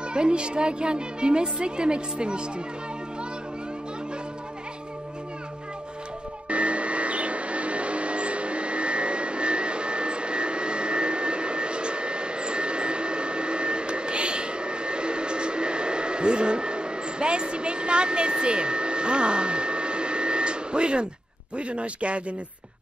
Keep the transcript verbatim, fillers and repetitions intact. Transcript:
Ben iş derken bir meslek demek istemiştim. Buyurun. Ben Sibel'in annesiyim. Aa. Buyurun. Buyurun, hoş geldiniz.